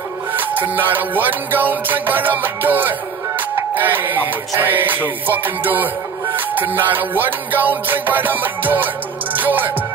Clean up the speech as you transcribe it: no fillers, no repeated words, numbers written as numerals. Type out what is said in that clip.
Tonight I wasn't gon' drink, but I'ma do it. Ayy, I'ma drink too. Fucking do it. Tonight I wasn't gon' drink, but I'ma do it. Do it.